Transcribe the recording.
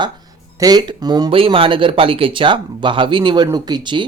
थेट मुंबई महानगरपालिकेच्या भावी निवडणुकीची.